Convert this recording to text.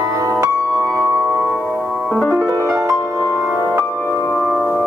(no speech)